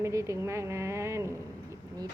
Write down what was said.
ไม่ได้ดึงมากนะ นี่หยิบนิด